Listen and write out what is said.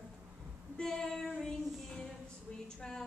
Bearing gifts we travel.